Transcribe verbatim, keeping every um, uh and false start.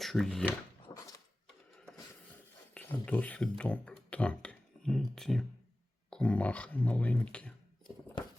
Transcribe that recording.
Є. Це досить добре. Так, і ці комахи маленькі.